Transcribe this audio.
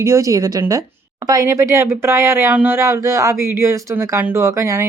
Video ചെയ്തിട്ടുണ്ട്. അപ്പോൾ അതിനെപ്പറ്റി അഭിപ്രായം അറിയാവുന്നവർ അത് ആ വീഡിയോ ജസ്റ്റ് ഒന്ന് കണ്ടു നോക്കാം. ഞാൻ.